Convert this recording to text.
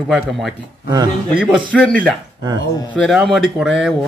രൂപയൊക്കെ മാറ്റി. അപ്പൊ ഈ ബസ് വരുന്നില്ല. ബസ് വരാൻ വേണ്ടി കുറെ.